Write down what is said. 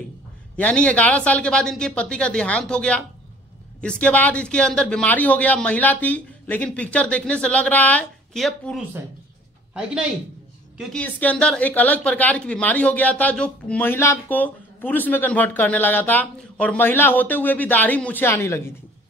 यानी 11 साल के बाद इनके पति का देहांत हो गया। इसके बाद इसके अंदर बीमारी हो गया। महिला थी लेकिन पिक्चर देखने से लग रहा है कि यह पुरुष है कि नहीं? क्योंकि इसके अंदर एक अलग प्रकार की बीमारी हो गया था जो महिला को पुरुष में कन्वर्ट करने लगा था और महिला होते हुए भी दाढ़ी मूछें आने लगी थी।